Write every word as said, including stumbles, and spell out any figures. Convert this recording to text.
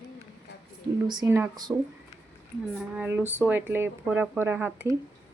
લૂસી નાખશું અને લૂસો એટલે ફોરા ફોરા હાથથી.